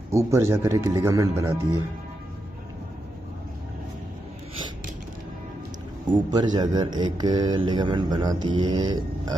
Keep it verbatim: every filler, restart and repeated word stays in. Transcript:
ऊपर जाकर एक लिगामेंट बनाती है, ऊपर जाकर एक लिगामेंट बनाती है।